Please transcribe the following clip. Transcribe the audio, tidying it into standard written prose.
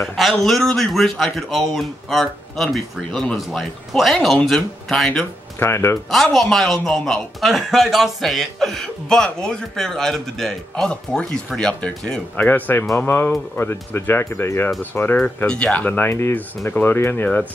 I literally wish I could own Ark. Let him be free. Let him live his life. Well, Aang owns him, kind of. Kind of. I want my own Momo. I'll say it. But what was your favorite item today? Oh, the Forky's pretty up there too. I got to say Momo or the jacket that you have, the sweater. Because the 90s Nickelodeon, yeah, that's